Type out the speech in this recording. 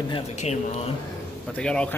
Didn't have the camera on, but they got all kinds.